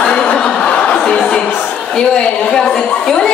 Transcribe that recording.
Sí. Y bueno, ¿qué va a hacer? Igual.